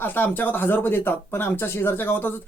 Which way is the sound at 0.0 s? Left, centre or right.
Left.